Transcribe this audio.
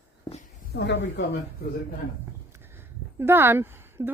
Ну, грабельками розрівняємо. Да.